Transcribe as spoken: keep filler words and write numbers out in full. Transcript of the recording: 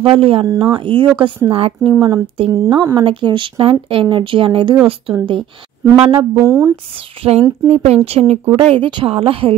కావాలి అన్నా ఈ యొక్క స్నాక్ని మనం తిన్నా మనకి ఇన్స్టాంట్ ఎనర్జీ అనేది వస్తుంది. మన బోన్స్ స్ట్రెంగ్త్ని పెంచని కూడా ఇది చాలా హెల్ప్.